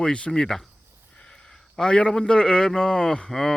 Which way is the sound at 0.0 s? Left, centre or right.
Left.